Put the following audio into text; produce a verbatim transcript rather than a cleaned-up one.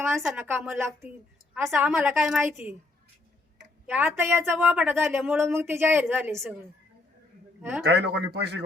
माणसांना कामं लागतील असं आम्हाला काय माहिती. हे आता याचा वापाटा झाल्यामुळं मग ते जाहीर झाले सगळं. हं? काही लोकांनी पैसे.